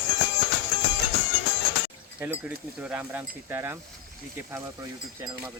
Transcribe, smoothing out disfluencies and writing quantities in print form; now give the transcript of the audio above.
Hello ખેડૂત મિત્રો, Ram Ram Sitaram. GK farmer pro YouTube ચેનલમાં.